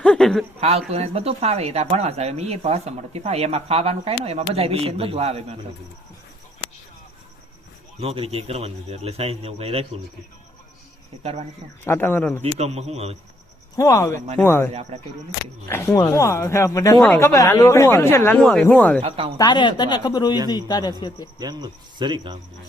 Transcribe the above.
ફાવતું નથી, બધું ફાવે. એ તો આ ભણવા જાય એમ એ ભાષા મળતી ફાવે. એમાં ફાવવાનું કાંઈ ન હોય, એમાં બધા વિષય બધું આવે એમાં તો. નોકરી ક્યાંય કરવાની નથી એટલે સાયન્સ ને એવું કઈ રાખ્યું નથી. એ કરવાનું શું? આટા મારવાનો. બીકોમમાં શું આવે? શું આવે? મને શું આવે? આપણે કર્યું નથી. શું આવે? શું આવે? મને થોડી શું આવે? ખબર. શું આવે? શું આવે? શું આવે? અકાઉન્ટ. તારે તને ખબર હોવી જોઈએ, તારે છે તે. બેંકનું જરીક કામ.